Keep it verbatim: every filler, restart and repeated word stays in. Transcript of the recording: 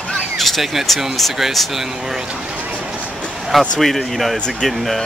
Just taking it to them is the greatest feeling in the world. How sweet, you know, is it getting uh,